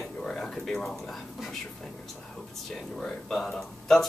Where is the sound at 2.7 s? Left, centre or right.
Centre.